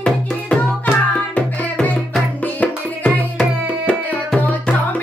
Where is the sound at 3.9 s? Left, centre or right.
Centre.